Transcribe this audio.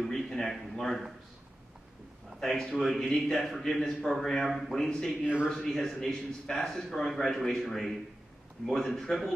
Reconnect with learners. Thanks to a unique debt forgiveness program, Wayne State University has the nation's fastest growing graduation rate and more than tripled